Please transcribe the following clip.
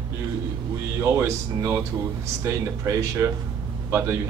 We always know to stay in the pressure, but you